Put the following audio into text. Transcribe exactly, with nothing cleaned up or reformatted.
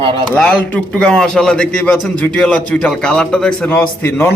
লাল টুকটুকা মাশাআল্লাহ, দেখতেই পাচ্ছেন জুটিওয়ালা চুইঠাল, কালারটা দেখছেন অস্থির। নন।